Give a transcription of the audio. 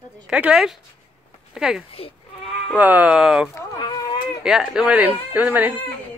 Kijk, Leef. Kijk. Wow. Ja, doe maar in. Doe er maar in.